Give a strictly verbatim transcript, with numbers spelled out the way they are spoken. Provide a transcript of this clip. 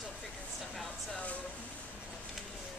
Still figuring stuff out, so.